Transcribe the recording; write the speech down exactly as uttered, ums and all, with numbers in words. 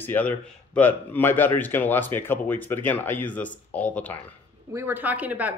The other, but my battery's gonna last me a couple weeks. But again, I use this all the time. We were talking about